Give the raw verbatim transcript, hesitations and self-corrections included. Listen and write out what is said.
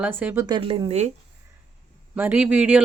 చాలాసేపు తెరిలింది. మరీ వీడియో.